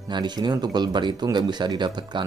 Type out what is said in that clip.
Nah, di sini untuk gold bar itu nggak bisa didapatkan.